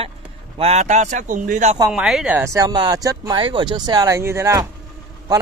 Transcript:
Và ta sẽ cùng đi ra khoang máy để xem chất máy của chiếc xe này như thế nào. Con